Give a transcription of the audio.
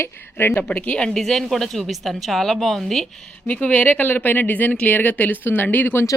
రెండప్పటికి. And design కూడా చూపిస్తాను, చాలా బాగుంది. మీకు వేరే కలర్ పైన డిజైన్ క్లియర్గా తెలుస్తుందండి. ఇది కొంచెం.